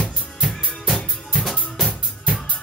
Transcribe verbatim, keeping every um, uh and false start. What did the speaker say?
(no speech)